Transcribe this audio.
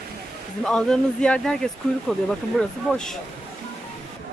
Bizim aldığımız yerde herkes kuyruk oluyor. Bakın burası boş.